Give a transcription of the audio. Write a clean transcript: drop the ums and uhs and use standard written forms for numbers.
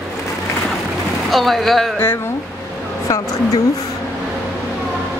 Oh my god, vraiment, c'est un truc de ouf.